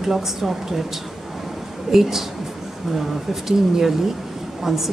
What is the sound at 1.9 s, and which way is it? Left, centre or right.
A woman's voice, centre.